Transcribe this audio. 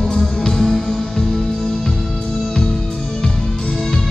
(no speech)